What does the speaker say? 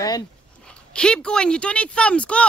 Keep going, you don't need thumbs, go!